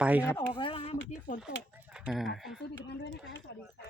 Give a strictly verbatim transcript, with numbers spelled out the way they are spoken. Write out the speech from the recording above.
ไปครับ แดดออกแล้วนะคะเมื่อกี้ฝนตก อ่า สั่งซื้อผลิตภัณฑ์ด้วยนะคะ สวัสดีค่ะ